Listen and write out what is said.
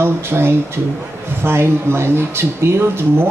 Trying to find money to build more.